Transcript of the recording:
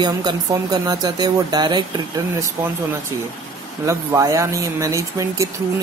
हम कंफर्म करना चाहते हैं वो direct written response होना चाहिए, मतलब वाया नहीं है, मैनेजमेंट के थ्रू।